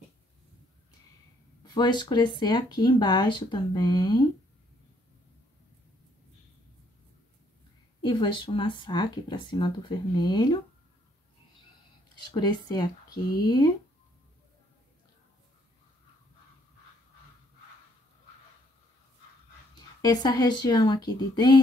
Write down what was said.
Vou escurecer aqui embaixo também. E vou esfumaçar aqui pra cima do vermelho. Escurecer aqui. Essa região aqui de dentro.